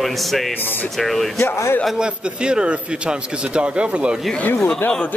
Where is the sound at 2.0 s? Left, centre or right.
Right.